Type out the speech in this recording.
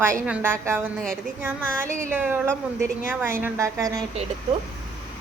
Wine ഉണ്ടാക്കാമെന്ന് കരുതി ഞാൻ 4 കിലോയോളം മുന്തിരിങ്ങ വൈൻ ഉണ്ടാക്കാനായിട്ട് എടുത്തു.